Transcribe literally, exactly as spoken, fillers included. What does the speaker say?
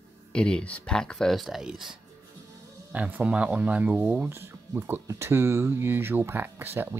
It is Pack Thursdays, and from my online rewards, we've got the two usual packs that we